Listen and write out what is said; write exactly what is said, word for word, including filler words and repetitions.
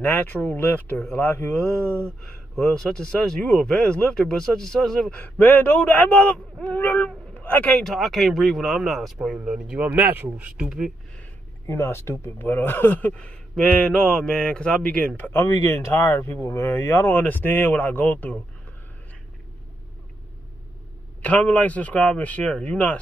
Natural lifter. A lot of people, uh, well, such and such, you a advanced lifter, but such and such lifter. Man, don't that mother. I can't talk. I can't breathe when I'm not explaining nothing to you. I'm natural, stupid. You're not stupid, but uh, man, no, man, because I be getting, I be getting tired of people, man. Y'all don't understand what I go through. Comment, like, subscribe, and share. You not.